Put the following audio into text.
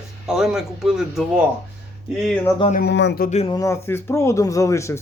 Але ми купили два. І на даний момент один у нас із проводом залишився.